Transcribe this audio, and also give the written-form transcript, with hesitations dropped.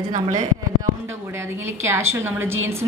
നമ്മൾ ഗൗണിന്റെ കൂടെ അല്ലെങ്കിൽ കാഷ്വൽ നമ്മൾ ജീൻസും.